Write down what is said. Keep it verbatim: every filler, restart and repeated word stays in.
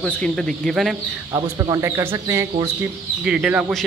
Screen पे given है, आप उस पर कॉन्टैक्ट कर सकते हैं। कोर्स की, की डिटेल आपको।